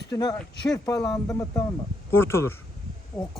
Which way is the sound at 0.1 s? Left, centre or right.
Centre.